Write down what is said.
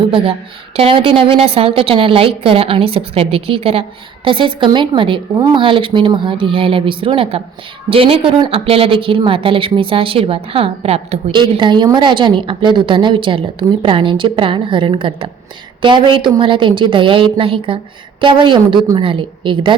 बघा. चॅनलवरती नवीन असाल तर चॅनल लाईक करा आणि सबस्क्राईब देखील करा. तसेच कमेंटमध्ये ओम महालक्ष्मी नमः लिहायला विसरू नका, जेणेकरून आपल्याला देखील माता लक्ष्मीचा आशीर्वाद हा प्राप्त होईल. एकदा यमराजाने आपल्या दूतांना विचारलं, तुम्ही प्राण्यांचे प्राण हरण करता, त्यावेळी तुम्हाला त्यांची दया येत नाही का? त्यावर यमदूत म्हणाले, एकदा